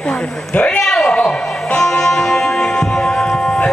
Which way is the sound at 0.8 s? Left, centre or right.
Centre.